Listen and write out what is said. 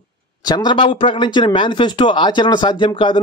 చంద్రబాబు ప్రకటించిన మేనిఫెస్టో ఆచరణ సాధ్యం కాదని.